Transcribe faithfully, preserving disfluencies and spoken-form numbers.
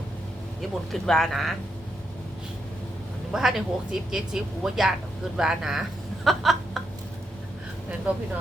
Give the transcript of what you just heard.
ยายบุญคิดว่านะ บ่ทันได้หกสิบเจ็ดสิบกูบ่ย้านดอกคิดว่านะ แม่นบ่พี่น้อง